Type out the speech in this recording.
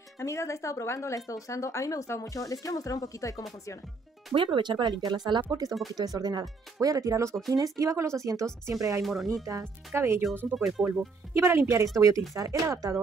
Amigas, la he estado probando, la he estado usando, a mí me ha gustado mucho, les quiero mostrar un poquito de cómo funciona. Voy a aprovechar para limpiar la sala porque está un poquito desordenada. Voy a retirar los cojines y bajo los asientos siempre hay moronitas, cabellos, un poco de polvo. Y para limpiar esto voy a utilizar el adaptador.